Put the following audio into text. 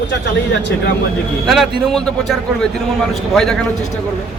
প্রচার চালিয়ে যাচ্ছে গ্রামগঞ্জে কি? না না, তৃণমূল তো প্রচার করবে, তৃণমূল মানুষকে ভয় দেখানোর চেষ্টা করবে।